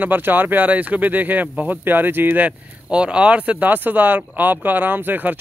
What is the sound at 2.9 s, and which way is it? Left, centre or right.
Speech, centre.